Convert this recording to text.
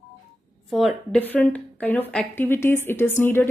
For different kind of activities it is needed.